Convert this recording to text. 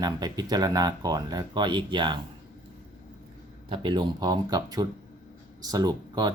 นำไปพิจารณาก่อนแล้วก็อีกอย่าง ถ้าไปลงพร้อมกับชุด สรุปก็